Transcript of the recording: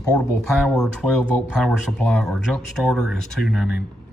Portable power, 12-volt power supply or jump starter is $2.99.